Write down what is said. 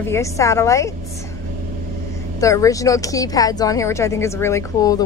Via satellite. The original keypad's on here, which I think is really cool. The